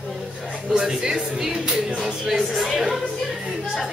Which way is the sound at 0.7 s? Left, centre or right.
Centre.